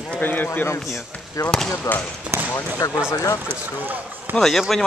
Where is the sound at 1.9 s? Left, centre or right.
Left.